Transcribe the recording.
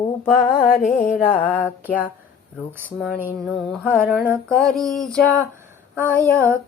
ઊભા રે રાખ્યા. રૂક્ષ્મણીનું હરણ કરી જા આય.